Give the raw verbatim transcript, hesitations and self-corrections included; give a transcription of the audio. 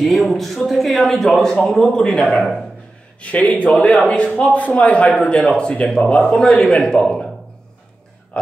যে উৎস থেকেই আমি জল সংগ্রহ করি না কেন, সেই জলে আমি সব সময় হাইড্রোজেন অক্সিজেন পাবো, আর কোনো এলিমেন্ট পাবো না।